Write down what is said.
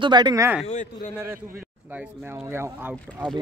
तो बैटिंग में है। गाइस मैं हो गया हूँ आउट। अभी।